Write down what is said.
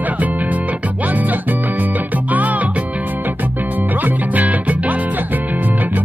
One time. Ah, rock it. One time.